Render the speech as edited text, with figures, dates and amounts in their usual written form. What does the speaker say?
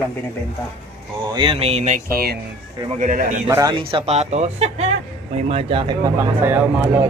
Lang binibenta. Oh, ayan, may Nike and Kaya mag-alala. Adidas. Maraming sapatos. May mga jacket na pangsayaw, mga lodi.